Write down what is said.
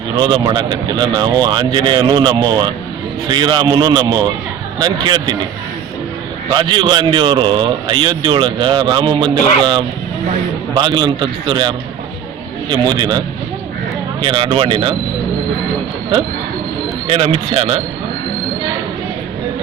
ವಿರೋಧ ಮಾಡಕತ್ತಿಲ್ಲ ನಾವು. ಆಂಜನೇಯನು ನಮ್ಮವ, ಶ್ರೀರಾಮನು ನಮ್ಮವ. ನಾನು ಕೇಳ್ತೀನಿ, ರಾಜೀವ್ ಗಾಂಧಿಯವರು ಅಯೋಧ್ಯೆ ಒಳಗೆ ರಾಮ ಮಂದಿರದ ಬಾಗಿಲನ್ನು ತೆಗೆಸಿದವ್ರು ಯಾರು? ಏ ಮೋದಿನ? ಏನು ಅಡ್ವಾಣಿನ? ಏನು ಅಮಿತ್ ಶಾನ?